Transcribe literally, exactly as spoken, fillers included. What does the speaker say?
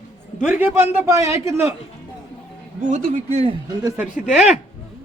ದುರ್ಗೆ ಬಂದ ಬಾಯಿ ಹಾಕಿದ್ಲು. ಬೂದು ಬಿಕ್ಕಿ ಹಿಂದೆ ಸರಿಸಿದ್ದೆ.